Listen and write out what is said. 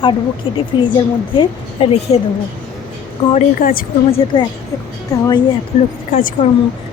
কাটবো, কেটে ফ্রিজের মধ্যে রেখে দেবো। ঘরের কাজকর্ম যেহেতু একাকে করতে হয়, এত লোকের কাজকর্ম।